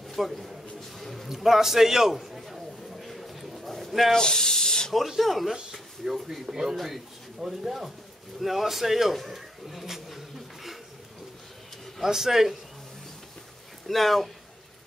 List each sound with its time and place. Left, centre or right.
0.1 s a man's voice: centre
0.7 s a sound: centre
1.3 s a man's voice: centre
2.3 s a sound: centre
4.2 s snake: left
4.9 s a man's voice: centre
5.5 s a man's voice: centre
9.1 s a sound: centre
12.0 s a man's voice: centre
13.8 s speech: centre